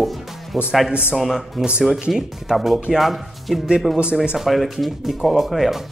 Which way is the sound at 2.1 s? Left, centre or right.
Centre.